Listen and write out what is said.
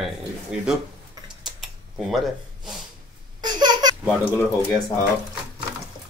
इडू उमर है, water cooler हो गया साफ।